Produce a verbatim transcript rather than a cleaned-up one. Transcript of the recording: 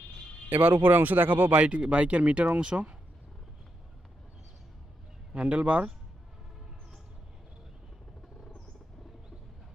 এবার উপরের অংশ দেখাবো, বাইক বাইকের মিটার অংশ, হ্যান্ডেল বার।